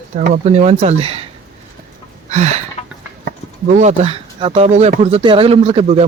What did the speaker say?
त्यामुळे आपलं निवांत चाललंय. बघू आता, आता बघूया पुढचं 13 किलोमीटर काय बघूया.